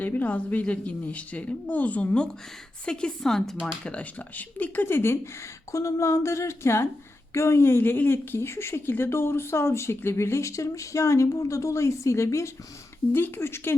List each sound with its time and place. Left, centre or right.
0.0 s a woman's voice: left; by 3.7 s centre
3.8 s a woman's voice: left
5.7 s speech: left
13.1 s speech: left